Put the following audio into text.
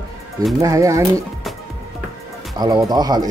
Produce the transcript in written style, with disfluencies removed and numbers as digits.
لأنها يعني على وضعها.